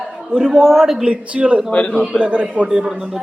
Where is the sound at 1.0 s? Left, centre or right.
Right.